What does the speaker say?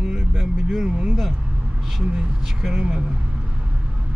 Ben biliyorum onu da şimdi çıkaramadım.